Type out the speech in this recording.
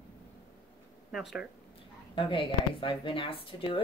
Now start. Okay, guys, I've been asked to do a